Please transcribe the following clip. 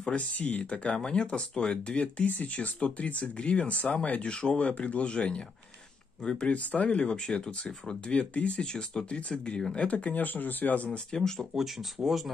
В России такая монета стоит 2130 гривен, самое дешевое предложение. Вы представили вообще эту цифру? 2130 гривен. Это, конечно же, связано с тем, что очень сложно.